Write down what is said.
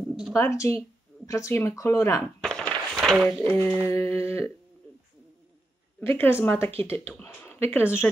Bardziej pracujemy kolorami. Wykres ma taki tytuł. Wykres.